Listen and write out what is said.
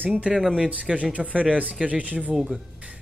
Em treinamentos que a gente oferece, que a gente divulga.